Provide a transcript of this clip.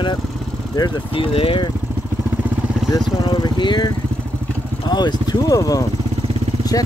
There's a few there. Is this one over here? Oh, it's two of them. Check.